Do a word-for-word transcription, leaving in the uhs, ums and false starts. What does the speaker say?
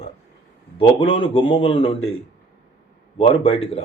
బబులోను గుమ్మముల నుండి వారు బయటికి రావాలి.